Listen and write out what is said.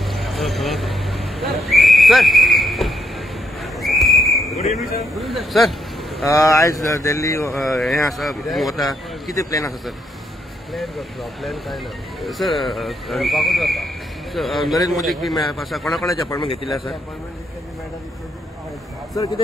Sir, sir, आयज दिल्ली हें आसा, वता, कितें प्लॅन आसा सर? प्लॅन कसलो? प्लॅन काय ना. सर, मेळपाकूच वता. सर, नरेंद्र मोदीक बी मेळपा आसा, कोणा कोणाचे अपॉयंटमेंट घेतिल्ले आसा? अपॉयंटमेंट मेळटा तितले. सर, कितें?